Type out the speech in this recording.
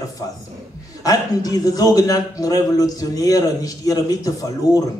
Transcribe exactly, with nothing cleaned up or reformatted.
Verfassung. Hatten diese sogenannten Revolutionäre nicht ihre Mitte verloren?